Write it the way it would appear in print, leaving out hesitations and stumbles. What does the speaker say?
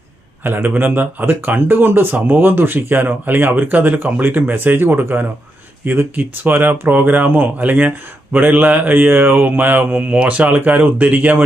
അല്ലാണ്ട് പിന്നെന്താ, അത് കണ്ടുകൊണ്ട് സമൂഹം ദുഷിക്കാനോ അല്ലെങ്കിൽ അവർക്കതിൽ കംപ്ലീറ്റ് മെസ്സേജ് കൊടുക്കാനോ, ഇത് കിഡ്സ് പോരാ പ്രോഗ്രാമോ അല്ലെങ്കിൽ ഇവിടെയുള്ള ഈ മോശം ആൾക്കാരെ ഉദ്ധരിക്കാൻ.